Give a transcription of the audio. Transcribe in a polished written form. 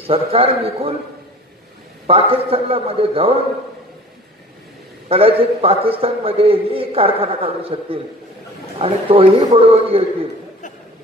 सरकार विकून पाकिस्तानला मध्ये जाऊन कदाचित पाकिस्तानमध्येही कारखाना काढू शकतील आणि तोही बुडवून घेतील.